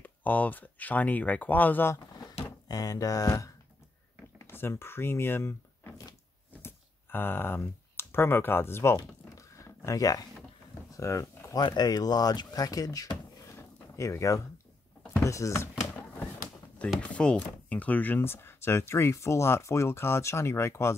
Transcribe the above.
Of shiny Rayquaza and some premium promo cards as well. Okay, so quite a large package. Here we go. This is the full inclusions. So 3 full art foil cards, shiny Rayquaza.